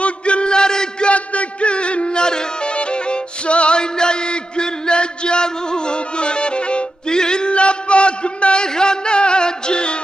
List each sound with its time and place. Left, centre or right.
0.0 s chant: left
1.0 s music: left
7.5 s music: left
8.6 s music: left